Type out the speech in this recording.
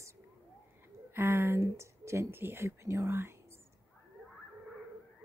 And gently open your eyes.